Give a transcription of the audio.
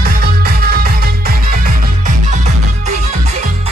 (no speech)